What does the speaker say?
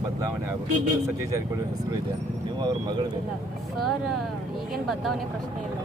ಬದಲಾವಣೆ ಆಗ್ಬೇಕು, ಸತೀಶ್ ಜಾರಕಿಹೊಳಿ ಹೆಸರು ಇದೆ, ನೀವು ಅವ್ರ ಮಗಳು ಬೇರೆ. ಇಲ್ಲ ಸರ್, ಈಗೇನು ಬದಲಾವಣೆ ಪ್ರಶ್ನೆ ಇಲ್ಲ.